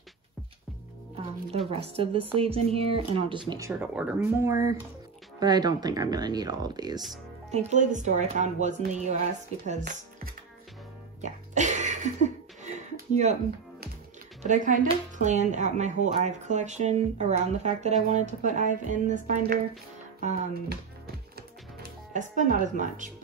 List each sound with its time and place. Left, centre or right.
1.7 s speech: centre
11.1 s a sound: right
14.4 s speech: right
22.1 s speech: right